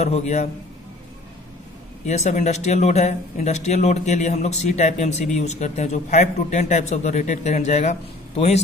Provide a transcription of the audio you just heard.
हो गया, ये सब इंडस्ट्रियल लोड है। इंडस्ट्रियल लोड के लिए हम लोग C type MCB use करते हैं, जो 5 to 10 types of the rated current जाएगा तो ही।